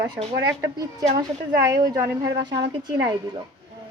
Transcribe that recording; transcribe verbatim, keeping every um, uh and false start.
বাসা। পরে একটা পিচ্চি আমার সাথে যায়, ওই জনি ভাইয়ের বাসা আমাকে চিনাই দিল।